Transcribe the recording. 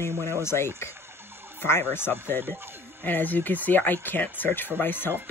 Name when I was like 5 or something. And as you can see, I can't search for myself.